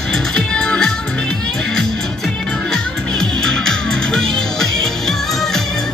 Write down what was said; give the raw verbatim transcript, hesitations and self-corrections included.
Do you love me? Do you love me?